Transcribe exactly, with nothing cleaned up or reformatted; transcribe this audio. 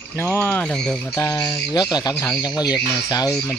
Nó thường thường người ta rất là cẩn thận trong cái việc mà sợ mình.